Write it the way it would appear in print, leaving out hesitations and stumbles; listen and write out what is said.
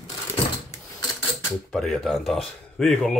Nyt pärjätään taas viikon.